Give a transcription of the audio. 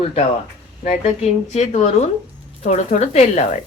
उलटावा, नाहीतर किंचित वरून थोडं थोडं तेल लावायचं.